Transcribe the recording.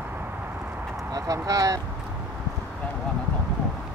ทำท่า แฟนผมอาบน้ำ2 ชั่วโมง